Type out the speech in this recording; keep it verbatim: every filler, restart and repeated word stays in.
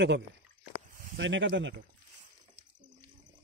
হবে চাইনা কাদা নাটক।